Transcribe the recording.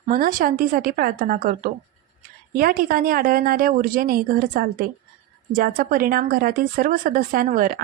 मनशांतीसाठी प्रार्थना करतो. या ठिकाणी आढळणाऱ्या ऊर्जेने घर चालते, ज्याचा परिणाम घरातील सर्व सदस्यांवर.